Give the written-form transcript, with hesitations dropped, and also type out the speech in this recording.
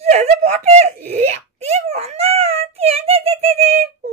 সে বটে, কি গন্ধ।